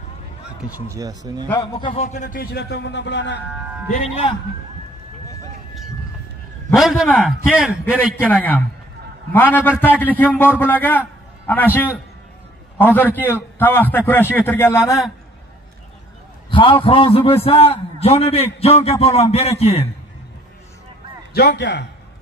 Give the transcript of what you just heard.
Ikkinchi nechiyasini. Mukofotini to'ychilar tomonidan bularni beringlar. Bo'ldimi? Kel, ber ikkalang ham. Mani bir taklifim bor bularga. Ana shu hozirgi tovoqda kurashib o'tirganlarni xalq rozi bo'lsa, Jonibek, Jonka polvon bera kel. Jonka.